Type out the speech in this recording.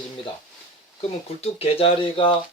입니다. 그러면 굴뚝 개자리가